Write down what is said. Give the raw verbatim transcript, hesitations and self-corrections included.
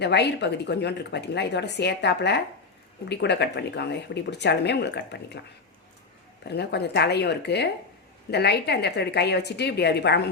இந்த வயிறு பகுதி கொஞ்சோண்டு இருக்குது பார்த்தீங்களா, இதோட சேர்த்தாப்புல இப்படி கூட கட் பண்ணிக்கோங்க. இப்படி பிடிச்சாலுமே உங்களுக்கு கட் பண்ணிக்கலாம். பாருங்கள், கொஞ்சம் தலையும் இருக்குது. இந்த லைட்டாக இந்த இடத்துல இப்படி கையை வச்சுட்டு இப்படி அப்படி.